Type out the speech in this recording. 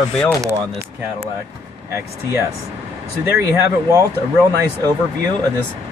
Available on this Cadillac XTS. So there you have it, Walt, a real nice overview of this